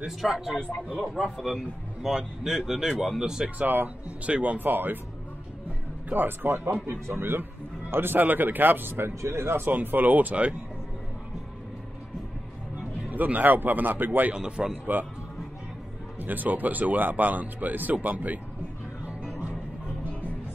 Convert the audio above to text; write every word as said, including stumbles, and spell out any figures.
This tractor is a lot rougher than my new, the new one, the six R two one five. God, it's quite bumpy for some reason. I just had a look at the cab suspension. That's on full auto. It doesn't help having that big weight on the front, but it sort of puts it all out of balance, but it's still bumpy.